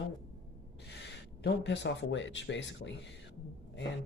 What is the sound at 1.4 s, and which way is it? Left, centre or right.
Speech, left.